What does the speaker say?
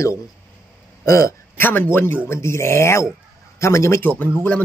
หลง ถ้ามันวนอยู่มันดีแล้ว ถ้ามันยังไม่จบมันรู้แล้วมัน